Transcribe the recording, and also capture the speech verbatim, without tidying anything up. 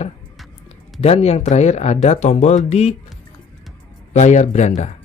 Dan yang terakhir ada tombol di layar beranda.